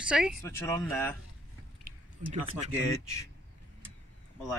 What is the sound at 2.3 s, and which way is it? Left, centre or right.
Speech, centre.